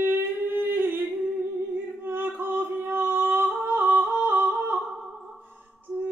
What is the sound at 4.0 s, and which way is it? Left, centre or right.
Humming, right.